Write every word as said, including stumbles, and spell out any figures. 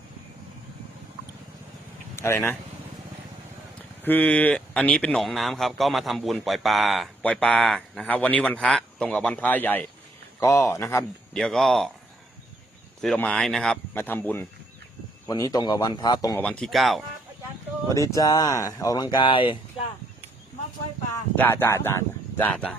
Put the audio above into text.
อะไรนะ คืออันนี้เป็นหนองน้ำครับ ก็มาทำบุญปล่อยปลาปล่อยปลานะครับ วันนี้วันพระตรงกับวันพระใหญ่ ก็นะครับ เดี๋ยวก็ซื้อดอกไม้นะครับ มาทำบุญ วันนี้ตรงกับวันพระตรงกับวันที่เก้าสวัสดีจ้าออกกำลังกาย จ้ามาปล่อยปลา จ้าจ้าจ้าจ้าจ้า